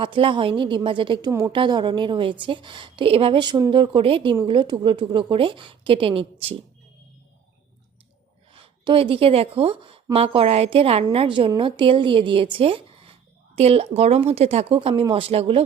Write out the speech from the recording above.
পাতলা হয়নি, ডিম ভাজাটা একটু মোটা ধরনের হয়েছে। তো এভাবে সুন্দর করে ডিমগুলো টুকরো টুকরো করে কেটে নিচ্ছি। তো এদিকে দেখো মা কড়াইতে রান্নার জন্য তেল দিয়ে দিয়েছে। তেল গরম হতে থাকুক, আমি মশলাগুলো।